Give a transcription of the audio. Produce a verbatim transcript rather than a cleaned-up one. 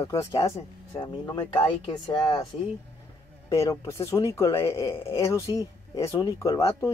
Las cosas que hace. O sea, a mí no me cae que sea así, pero pues es único, eso sí, es único el vato.